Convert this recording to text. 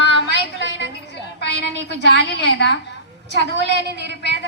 అమాయకులైన గిరిజనుల పైన నీకు జాలి లేదా? చదువులేని నిరుపేద.